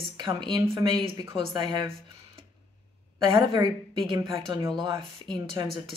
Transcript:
Come in for me is because they had a very big impact on your life in terms of